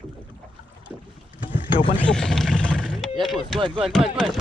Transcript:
Open. Yeah, go ahead, go ahead, go ahead, go ahead.